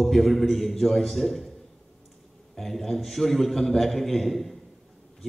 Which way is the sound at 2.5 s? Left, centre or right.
Centre.